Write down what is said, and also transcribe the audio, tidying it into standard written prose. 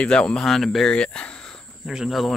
Leave that one behind and bury it. There's another one.